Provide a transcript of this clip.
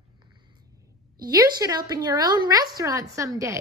You should open your own restaurant someday.